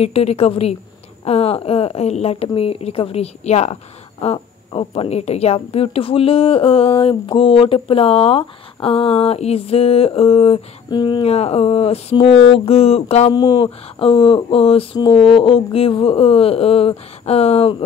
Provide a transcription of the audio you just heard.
It recovery. Let me recovery. Yeah, open it. Yeah, beautiful goat pla is smoke come smoke give.